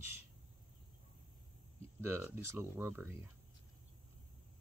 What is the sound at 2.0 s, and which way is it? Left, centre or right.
Speech, centre.